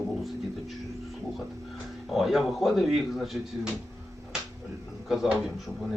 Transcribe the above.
Було сидіти слухати. О, я виходив їх, значить, казав їм, щоб вони.